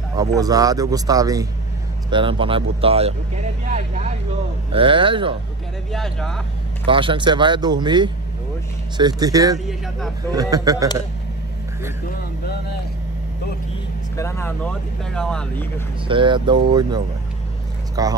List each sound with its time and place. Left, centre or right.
0.4 s speech: centre
5.9 s speech: centre
6.9 s speech: centre
9.7 s speech: centre
10.3 s speech: centre
14.1 s speech: centre
16.1 s speech: centre
18.0 s speech: centre